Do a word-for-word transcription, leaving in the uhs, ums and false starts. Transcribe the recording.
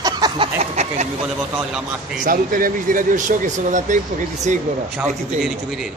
Ecco perché non mi volevo togliere la mascherina. Saluta gli amici di Radio Show che sono da tempo che ti seguono. Ciao, ci vediamo, ci vediamo.